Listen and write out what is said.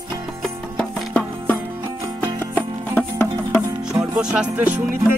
সর্বশাস্ত্রে শুনিতে।